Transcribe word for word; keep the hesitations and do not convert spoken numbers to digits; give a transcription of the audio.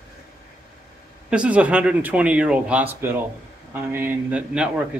This is a hundred twenty year old hospital. I mean, the network is.